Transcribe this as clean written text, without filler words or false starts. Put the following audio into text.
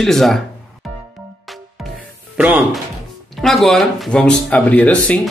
Utilizar. Pronto. Agora vamos abrir assim.